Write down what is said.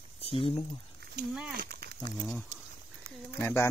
ชี้มั่ว น่ะ อ๋อ ไหนบ้าน